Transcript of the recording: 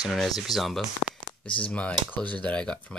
Known as Zippy Zombo. This is my closer that I got from my